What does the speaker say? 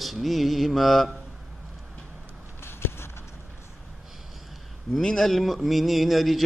تسليما. من المؤمنين.